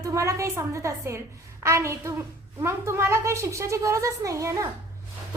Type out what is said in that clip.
तुम्हाला काही समजत असेल आणि मग तुम्हाला काही शिक्षाची गरजच नाही आहे ना.